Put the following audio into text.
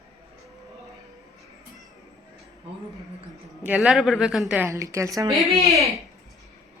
ಅವನು ಬರ್ಬೇಕಂತ. ಎಲ್ಲರೂ ಬರ್ಬೇಕಂತೆ ಅಲ್ಲಿ ಕೆಲಸ. ಬೇಬಿ.